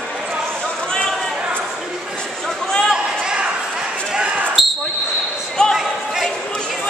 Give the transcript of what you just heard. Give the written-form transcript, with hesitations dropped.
Circle out. Circle out.